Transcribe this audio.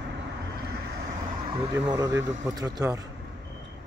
Ljudi mora da idu po trotoaru.